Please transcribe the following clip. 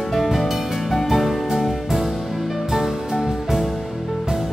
(no speech)